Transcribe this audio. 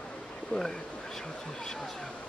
Ouais, chantier.